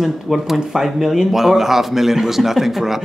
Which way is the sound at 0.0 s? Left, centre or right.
Centre.